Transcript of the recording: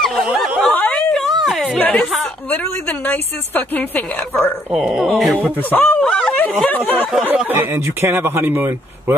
Oh my god! That is literally the nicest fucking thing ever. Oh. Here, put this on. Oh. And you can't have a honeymoon without